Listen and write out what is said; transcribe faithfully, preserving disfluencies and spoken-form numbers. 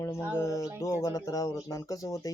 मग दोघाला तर आवरत नाही. आणि कसं होतं.